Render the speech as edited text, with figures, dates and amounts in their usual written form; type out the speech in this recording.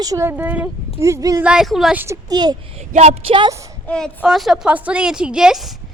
Şuraya böyle 100 bin like ulaştık diye yapacağız. Evet. Ondan sonra pasta da getireceğiz.